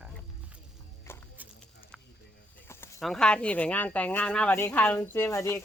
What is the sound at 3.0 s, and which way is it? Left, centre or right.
A woman's voice, centre.